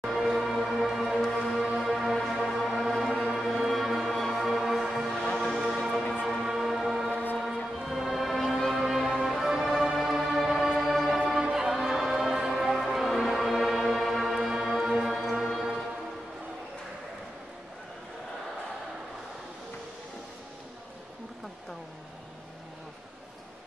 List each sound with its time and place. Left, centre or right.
0.0 s music: centre